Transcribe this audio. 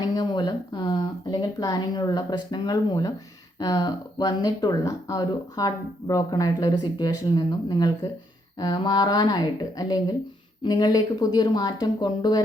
മൂലം അല്ലെങ്കിൽ പ്ലാനിങ്ങിലുള്ള പ്രശ്നങ്ങൾ മൂലം വന്നിട്ടുള്ള ആ ഒരു ഹാർട്ട് ബ്രോക്കൺ ആയിട്ടുള്ള ഒരു സിറ്റുവേഷനിൽ നിന്നും നിങ്ങൾക്ക് മാറാനായിട്ട് അല്ലെങ്കിൽ നിങ്ങളിലേക്ക് പുതിയൊരു മാറ്റം കൊണ്ടുവരാൻ.